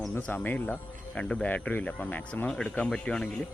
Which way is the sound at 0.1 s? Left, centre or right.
Left.